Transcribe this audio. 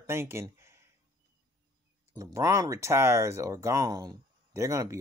Thinking LeBron retires or gone, they're going to be